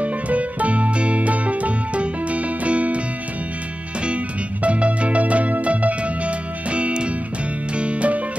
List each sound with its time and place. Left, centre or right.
0.0 s music: right
4.6 s music: right